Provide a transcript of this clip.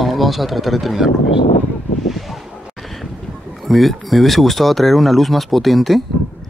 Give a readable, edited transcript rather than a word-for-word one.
Vamos a tratar de terminarlo. Me hubiese gustado traer una luz más potente.